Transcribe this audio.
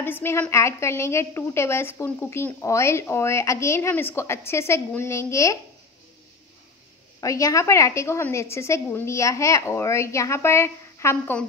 अब इसमें हम ऐड कर लेंगे 2 tablespoon cooking oil और अगेन हम इसको अच्छे से गूंद लेंगे। और यहाँ पर आटे को हमने अच्छे से गूंद लिया है और यहाँ पर हम